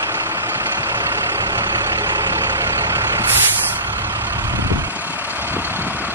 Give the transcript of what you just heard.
(no speech)